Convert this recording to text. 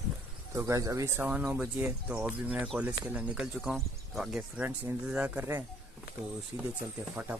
तो गाइस अभी 9:15 बजे है, तो अभी मैं कॉलेज के लिए निकल चुका हूँ। तो आगे फ्रेंड्स इंतज़ार कर रहे हैं, तो सीधे चलते फटाफट।